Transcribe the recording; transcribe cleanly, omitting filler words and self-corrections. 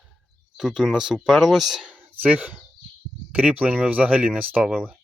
Тут у нас уперлось. Цих кріплень ми взагалі не ставили.